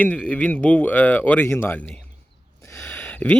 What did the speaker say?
Він був оригінальний. Він